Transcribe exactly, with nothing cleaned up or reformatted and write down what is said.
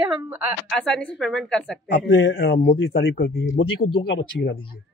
हम आसानी से पेमेंट कर सकते हैं। आपने मोदी की तारीफ कर दी है, मोदी को दो काम अच्छी गिना दीजिए।